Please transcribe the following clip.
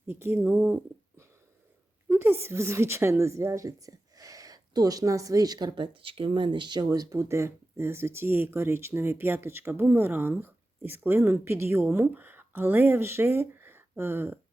Які, ну, десь, звичайно, зв'яжеться. Тож, на свої шкарпеточки в мене ще ось буде з цієї коричневої п'яточка бумеранг із клином підйому, але вже.